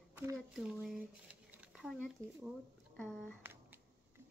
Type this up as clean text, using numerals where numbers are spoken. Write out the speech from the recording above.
Kuj yog tus phauj nyob tim ub